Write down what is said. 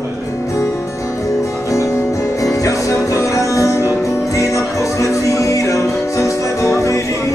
Chtěl jsem to ráno, ti naposled snídal, jsem s tebou.